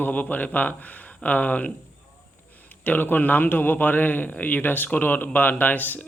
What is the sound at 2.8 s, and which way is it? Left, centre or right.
Speech, left.